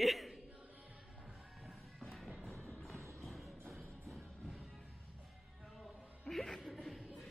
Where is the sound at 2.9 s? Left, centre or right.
Right.